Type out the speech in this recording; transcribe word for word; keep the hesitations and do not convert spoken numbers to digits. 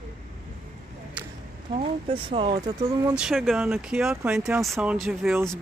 Então, pessoal, tá todo mundo chegando aqui, ó, com a intenção de ver os